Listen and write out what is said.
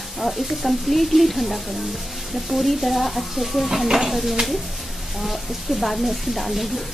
और इसे कम्प्लीटली ठंडा करूँगी, मैं पूरी तरह अच्छे से ठंडा कर लूँगी और उसके बाद मैं इसको डालूँगी।